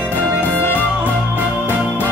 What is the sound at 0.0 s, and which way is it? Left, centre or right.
Music, right.